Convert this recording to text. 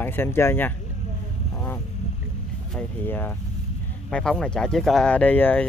Bạn xem chơi nha. Đó. Đây thì máy phóng này chạy chiếc đi.